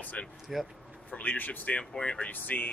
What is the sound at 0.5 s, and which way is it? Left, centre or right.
Speech, centre.